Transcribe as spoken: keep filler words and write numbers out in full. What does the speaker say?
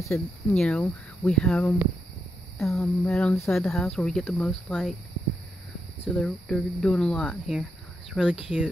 I said, you know, we have them um, right on the side of the house where we get the most light. So they're, they're doing a lot here. It's really cute.